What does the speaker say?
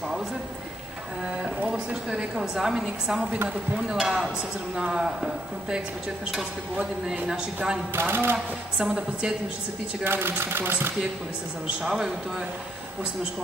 Pauze. Ovo sve što je rekao zamjenik, samo bi nadopunila s obzirom na kontekst početka školske godine i naših daljnjih planova. Samo da podsjetim što se tiče gradilišta koja su u tijeku ili se završavaju, to je osnovna škola.